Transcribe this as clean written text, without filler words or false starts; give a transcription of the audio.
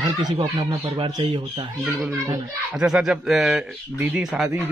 हर किसी को अपना अपना परिवार चाहिए होता है। बिल्कुल बिल्कुल। अच्छा सर, जब दीदी शादी।